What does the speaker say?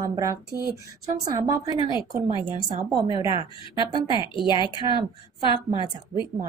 ความรักที่ช่องสามมอบให้นางเอกคนใหม่อย่างสาวโบเมลดา นับตั้งแต่ย้ายข้ามฟากมาจากวิกหมอ